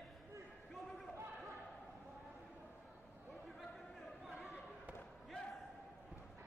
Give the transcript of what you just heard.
Go, go, go. Work it right there in the middle. Come on, hit it. Yes.